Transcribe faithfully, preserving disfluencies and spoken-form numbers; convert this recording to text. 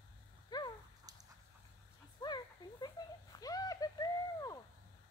Girl. Nice work. Bring it, bring it, bring it. Yeah, good girl.